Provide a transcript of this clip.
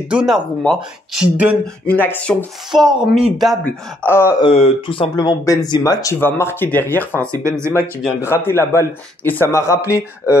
Donnarumma qui donne une action formidable à tout simplement Benzema qui va marquer derrière. Enfin, c'est Benzema qui vient gratter la balle et ça m'a rappelé